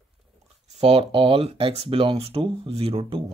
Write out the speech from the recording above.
for all x belongs to 0 to 1.